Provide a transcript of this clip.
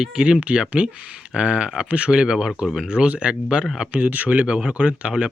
এই ক্রিমটি আপনি শরীরে ব্যবহার করবেন। রোজ একবার আপনি যদি শরীরে ব্যবহার করেন তাহলে।